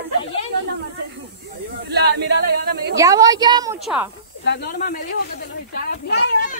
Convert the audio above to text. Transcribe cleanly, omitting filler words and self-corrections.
Mira, la Yolanda me dijo. Ya voy yo, mucha. La Norma me dijo que te los echara.